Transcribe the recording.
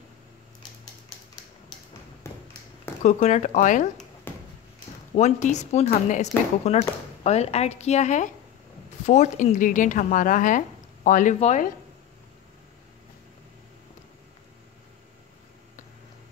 Coconut oil 1 teaspoon हमने इसमें coconut oil add किया है। फोर्थ इंग्रेडिएंट हमारा है ऑलिव ऑयल।